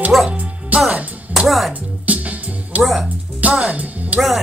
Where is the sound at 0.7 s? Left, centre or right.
Right.